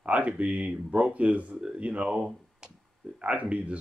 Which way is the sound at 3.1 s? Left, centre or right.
Right.